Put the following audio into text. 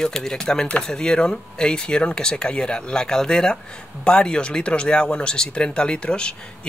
Que directamente cedieron e hicieron que se cayera la caldera, varios litros de agua, no sé si 30 litros, y